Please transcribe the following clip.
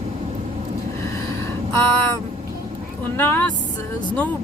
А у нас знову.